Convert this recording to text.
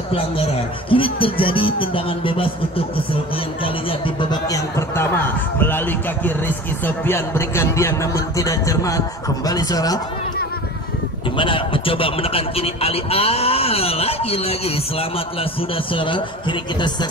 Pelanggaran. Kini terjadi tendangan bebas untuk kesekian kalinya di babak yang pertama melalui kaki Rizky Sopian, berikan dia namun tidak cermat. Kembali seorang di mana mencoba menekan kini Ali lagi-lagi selamatlah sudah seorang. Kini kita.